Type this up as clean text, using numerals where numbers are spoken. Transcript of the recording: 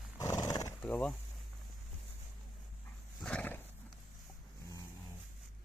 Трава.